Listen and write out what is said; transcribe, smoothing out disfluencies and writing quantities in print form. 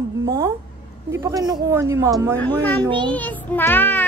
Mo? Hindi pa kinukuha ni mama mo, eh, no? Mabilis na.